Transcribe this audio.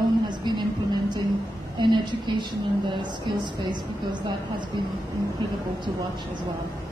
Has been implementing in education and the skill space, because that has been incredible to watch as well.